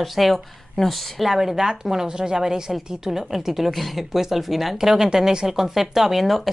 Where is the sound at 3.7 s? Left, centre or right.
Centre.